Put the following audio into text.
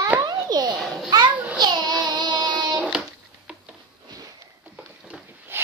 Oh yeah. Oh yeah.